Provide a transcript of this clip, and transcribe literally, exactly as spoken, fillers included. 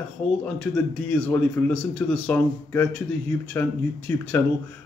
Hold on to the D as well. If you listen to the song, go to the YouTube channel.